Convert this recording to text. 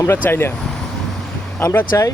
আমরা চাই না। আমরা চাই।